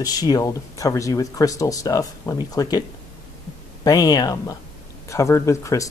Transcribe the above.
The shield covers you with crystal stuff. Let me click it. Bam! Covered with crystal.